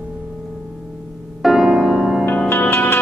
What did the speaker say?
(no speech)